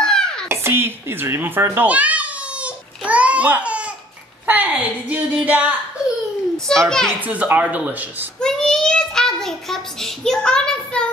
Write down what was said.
See, these are even for adults. What? Hey, did you do that? Our pizzas are delicious. When you use Adler cups, you want to fill